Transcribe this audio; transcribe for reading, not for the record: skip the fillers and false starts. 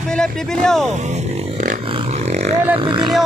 Philip Dibilio. Philip Dibilio.